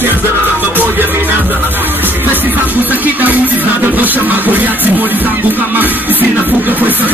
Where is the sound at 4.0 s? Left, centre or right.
Right.